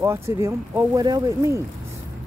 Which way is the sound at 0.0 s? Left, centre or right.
Centre.